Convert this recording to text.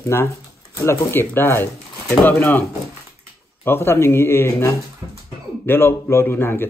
นะ แล้วเราก็เก็บได้ เห็นป่ะพี่น้อง อ๋อ เขาทำอย่างนี้เองนะ เดี๋ยวเรารอดูนางจะ